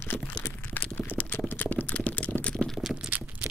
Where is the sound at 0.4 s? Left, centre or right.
Left.